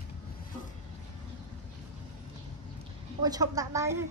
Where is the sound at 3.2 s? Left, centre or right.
Centre.